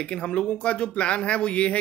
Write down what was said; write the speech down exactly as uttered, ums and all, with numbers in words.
लेकिन हम लोगों का जो प्लान है वो ये है।